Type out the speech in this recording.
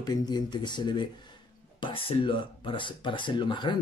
Pendiente que se le ve para hacerlo más grande.